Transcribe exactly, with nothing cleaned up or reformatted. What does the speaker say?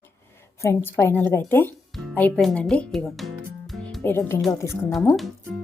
Friends, ఫైనల్గా అయితే అయిపోయిందండి. ఇవ్వండి, వేరే గిన్నెలో తీసుకుందాము.